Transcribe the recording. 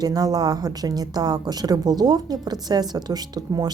Налагоджені також риболовні процеси, тож тут можна.